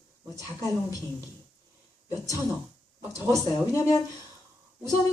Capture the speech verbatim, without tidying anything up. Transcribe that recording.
뭐 자가용 비행기, 몇 천억 막 적었어요. 왜냐하면 우선은.